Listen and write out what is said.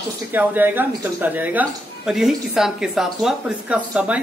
से क्या हो जाएगा, निकलता जाएगा। और यही किसान के साथ हुआ, पर इसका समय।